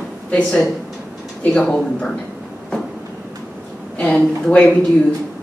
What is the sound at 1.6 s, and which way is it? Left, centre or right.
Speech, centre.